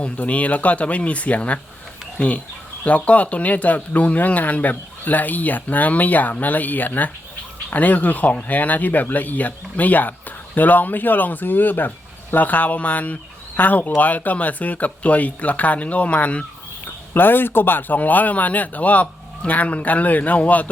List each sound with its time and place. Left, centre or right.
0.0 s speech: left
16.8 s speech: left